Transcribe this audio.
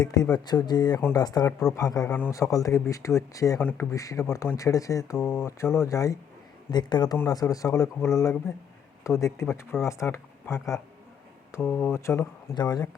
দেখতেই পাচ্ছ যে এখন রাস্তাঘাট পুরো ফাঁকা, কারণ সকাল থেকে বৃষ্টি হচ্ছে, এখন একটু বৃষ্টিটা বর্তমান ছেড়েছে। তো চলো যাই, দেখতে থাকো তোমরা, আশা করি সকলে খুব ভালো লাগবে। তো দেখতেই পাচ্ছ পুরো রাস্তাঘাট ফাঁকা। তো চলো যাওয়া যাক।